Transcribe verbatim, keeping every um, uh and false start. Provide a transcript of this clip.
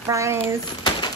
Fries.